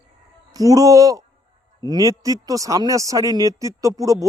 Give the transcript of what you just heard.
পুরো নেতৃত্ব, সামনের সারির নেতৃত্ব পুরো।